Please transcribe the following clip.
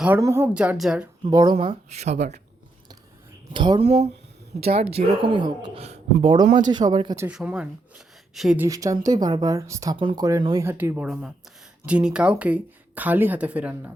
ধর্ম হোক যার যার, বড় মা সবার। ধর্ম যার যেরকমই হোক, বড় মা যে সবার কাছে সমান, সেই দৃষ্টান্তই বারবার স্থাপন করে নৈহাটির বড় মা, যিনি কাউকেই খালি হাতে ফেরান না।